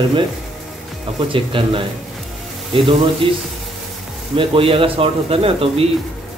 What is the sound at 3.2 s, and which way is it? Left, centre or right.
Speech, right.